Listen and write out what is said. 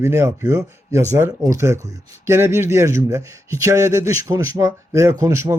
Ne yapıyor? Yazar ortaya koyuyor. Gene bir diğer cümle. Hikayede dış konuşma veya konuşma.